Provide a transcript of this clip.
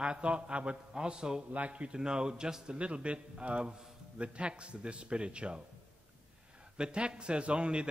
I thought I would also like you to know just a little bit of the text of this spiritual. The text says only